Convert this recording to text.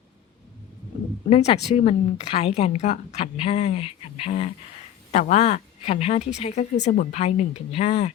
เนื่องจากชื่อมันคล้ายกันก็ขันห้าไงขันห้า แต่ว่าขันห้าที่ใช้ก็คือสมุนไพร1 ถึง 5